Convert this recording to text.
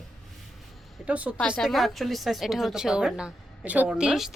এটাও 36 থেকে 48 সাইজ পর্যন্ত এটা হচ্ছে পাবেন। ওড়না। এটা ওড়না। 36।